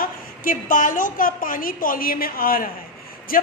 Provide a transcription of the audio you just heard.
कि बालों का पानी तौलिए में आ रहा है। जब